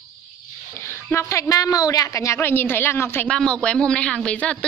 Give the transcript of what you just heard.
Ngọc thạch ba màu đấy ạ, cả nhà có thể nhìn thấy là ngọc thạch ba màu của em hôm nay hàng về rất là tươi.